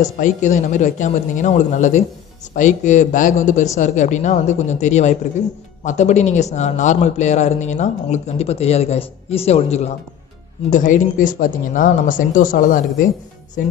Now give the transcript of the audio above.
Spike எதுவும் என்ன மாதிரி வைக்காமல் இருந்தீங்கன்னா உங்களுக்கு நல்லது. ஸ்பைக்கு பேக் வந்து பெருசாக இருக்குது அப்படின்னா வந்து கொஞ்சம் தெரிய வாய்ப்பு இருக்குது. மற்றபடி நீங்கள் நார்மல் பிளேயராக இருந்தீங்கன்னா உங்களுக்கு கண்டிப்பாக தெரியாது காய்ஸ், ஈஸியாக ஒளிஞ்சிக்கலாம். இந்த ஹைடிங் பிளேஸ் பார்த்தீங்கன்னா நம்ம சென்டோஸால் தான் இருக்குது.